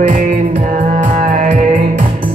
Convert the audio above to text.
Night.